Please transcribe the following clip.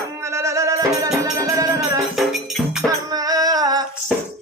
అన్నా.